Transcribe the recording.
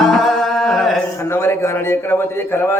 అన్నవరి కారణం ఎక్కడ పోతే కలవా.